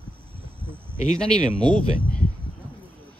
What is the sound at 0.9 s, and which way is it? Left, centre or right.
Speech, left.